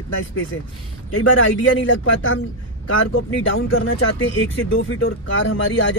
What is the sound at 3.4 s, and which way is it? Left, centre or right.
A man's voice, left.